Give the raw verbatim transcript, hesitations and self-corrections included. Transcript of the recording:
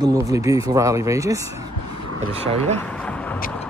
The lovely, beautiful Rowley Regis. I'll just show you that.